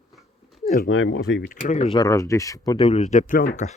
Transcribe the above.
Не знаю, може, і відкрию зараз десь, подивлюсь, де пленка.